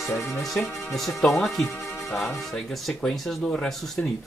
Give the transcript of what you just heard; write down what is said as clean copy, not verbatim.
Segue nesse tom aqui, tá? Segue as sequências do Ré sustenido.